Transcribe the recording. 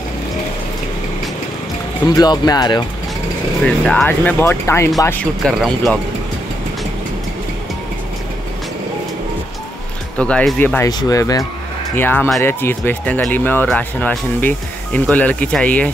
तुम ब्लॉग में आ रहे हो फिर से। आज मैं बहुत टाइम बाद शूट कर रहा हूँ ब्लॉग। तो गाइस ये भाई शुएब है, यहाँ हमारे यहाँ चीज़ बेचते हैं गली में और राशन वाशन भी। इनको लड़की चाहिए।